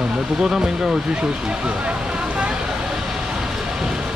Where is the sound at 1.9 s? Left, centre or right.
Right.